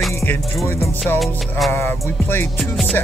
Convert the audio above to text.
Enjoyed themselves. We played two sets.